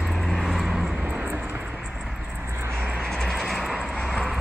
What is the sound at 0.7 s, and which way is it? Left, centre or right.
Vehicle, centre.